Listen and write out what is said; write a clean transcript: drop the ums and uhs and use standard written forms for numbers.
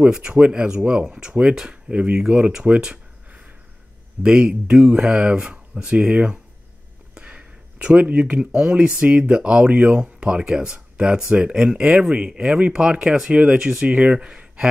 With Twit as well. Twit, if you go to Twit, they do have, let's see here. Twit, you can only see the audio podcast. That's it. And every podcast here that you see here